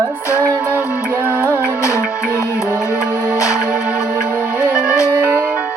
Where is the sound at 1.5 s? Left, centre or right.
Left.